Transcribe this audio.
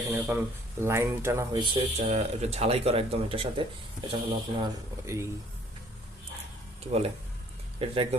এখানে এখন লাইন টানা হয়েছে, যা এটা ঝালাই করা একদম এটার সাথে। এটা হলো আপনার এই কি বলে, এটা একদম।